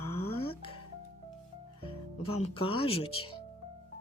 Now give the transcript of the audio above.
Вам кажуть.